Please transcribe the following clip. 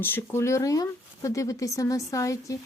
Інші кольори, подивитися на сайті.